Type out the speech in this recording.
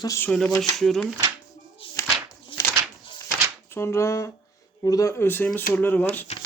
Şöyle başlıyorum. Sonra burada ÖSYM soruları var.